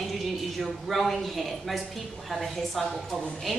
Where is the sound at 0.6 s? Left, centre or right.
Centre.